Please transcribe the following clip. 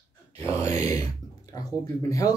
I hope you've been healthy.